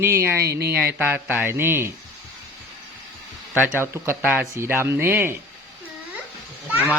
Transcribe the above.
นี่ไง นี่ไง ตาต่ายนี่ ตาจะเอาตุ๊กตาสีดำนี่ เอามา